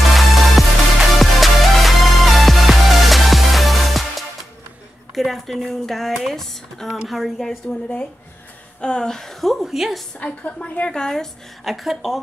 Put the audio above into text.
Good afternoon, guys. How are you guys doing today? Oh, yes, I cut my hair, guys. I cut all